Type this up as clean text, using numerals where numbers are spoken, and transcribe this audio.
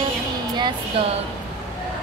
Yes, dog.